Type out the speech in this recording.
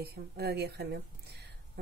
орехами.